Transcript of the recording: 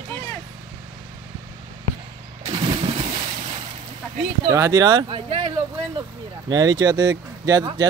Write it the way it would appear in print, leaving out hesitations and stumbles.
¿Te vas a tirar? Allá es lo bueno, mira. Me ha dicho, ya.